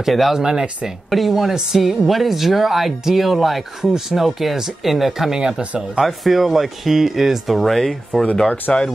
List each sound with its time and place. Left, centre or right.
0.0 s speech: centre
1.1 s speech: centre
8.7 s speech: left